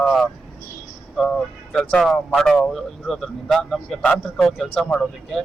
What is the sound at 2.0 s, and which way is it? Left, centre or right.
A man's voice, centre.